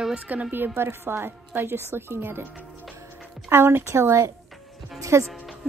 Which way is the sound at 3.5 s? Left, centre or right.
Right.